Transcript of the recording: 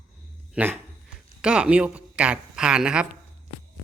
นะ ก็มีโอกาสผ่านนะครับ